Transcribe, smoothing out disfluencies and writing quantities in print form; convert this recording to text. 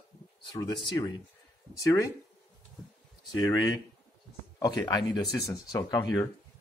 Through the Siri. Siri? Siri. Okay, I need assistance, so come here.